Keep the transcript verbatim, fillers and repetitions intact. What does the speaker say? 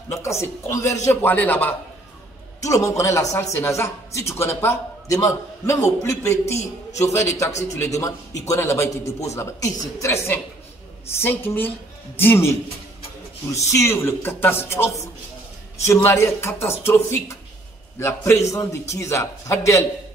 N'a qu'à se converger pour aller là-bas. Tout le monde connaît la salle Senaza. Si tu ne connais pas, demande. Même au plus petit chauffeur de taxi, tu le demandes, il connaît là-bas, il te dépose là-bas. Et c'est très simple. cinq mille, dix mille. Pour suivre le catastrophe, ce mariage catastrophique de la présidente de Kiza, Adèle.